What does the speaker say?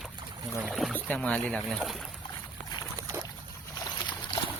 हे बघा, नुसत्या माली लागल्या.